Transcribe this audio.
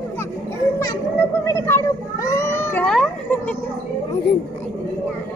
माझं नको व्हिडिओ काढू. का?